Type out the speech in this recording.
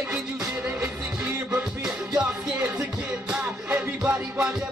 Making you jitter, insecure, or fear. Y'all scared to get live. Everybody want that.